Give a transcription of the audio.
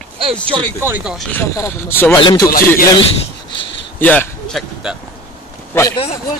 Oh, jolly golly gosh, it's not a problem. So right, let me talk to you. Let me. Yeah. Check that. Right.